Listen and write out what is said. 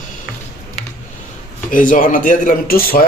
এই যখন দিয়ে দিলাম একটু সয়া।